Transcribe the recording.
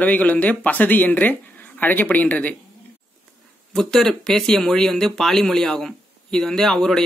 துறவிகள் வந்து பசதி என்று அழைக்கப்படுகின்றது. புத்தர் பேசிய மொழி வந்து பாலி மொழி ஆகும். இது வந்து அவருடைய